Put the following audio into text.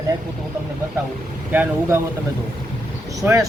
નાખ્યું તો હું તમને બતાવું કે આનો ઉગાવો તમે જુઓ. 100.